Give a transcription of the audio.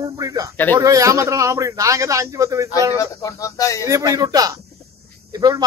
ஒரு ஏமாத்திரம் நாங்க தான் 5 10 வயசு கொண்டு வந்தா இது எப்படி விட்டா இப்ப.